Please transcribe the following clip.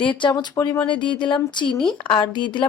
1.5 চামচ পরিমাণে দিয়ে দিলাম চিনি, আর দিয়ে দিলাম।